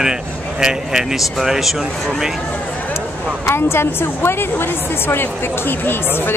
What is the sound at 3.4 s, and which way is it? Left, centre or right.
A woman's voice, left.